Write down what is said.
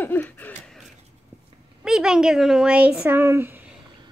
We've been giving away some.